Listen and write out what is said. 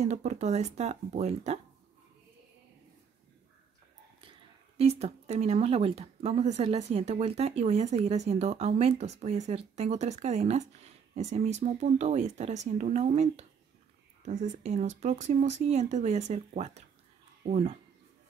Por toda esta vuelta. Listo, terminamos la vuelta. Vamos a hacer la siguiente vuelta y voy a seguir haciendo aumentos. Tengo tres cadenas, ese mismo punto voy a estar haciendo un aumento. Entonces en los próximos siguientes voy a hacer 4. 1,